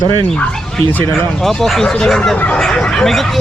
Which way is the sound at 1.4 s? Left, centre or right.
Centre.